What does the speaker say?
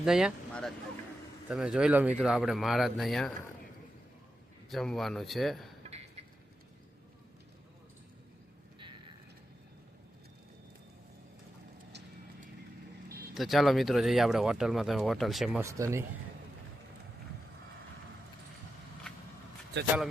અહીંયા તમે જોઈ લો મિત્રો, આપણે મહારાજના અહીંયા જમવાનું છે. તો ચાલો મિત્રો, જઈએ આપણે હોટલમાં. તમે હોટલ છે મસ્તની. તો ચાલો.